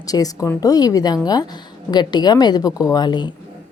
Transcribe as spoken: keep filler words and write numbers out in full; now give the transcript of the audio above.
చేసుకుంటూ ఈ విధంగా గట్టిగా మెదుపుకోవాలి.